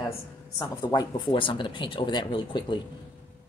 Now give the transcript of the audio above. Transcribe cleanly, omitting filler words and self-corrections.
Has some of the white before, so I'm going to paint over that really quickly.